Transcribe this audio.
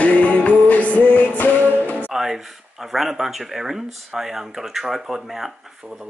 I've ran a bunch of errands. I got a tripod mount for the